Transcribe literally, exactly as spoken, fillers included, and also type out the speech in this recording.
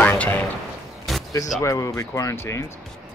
This is where we will be quarantined.